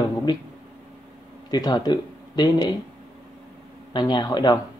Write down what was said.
Mục đích từ thờ tự tế lễ là nhà hội đồng.